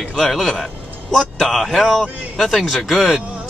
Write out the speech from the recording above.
Larry, look at that. What the hell? That thing's a good.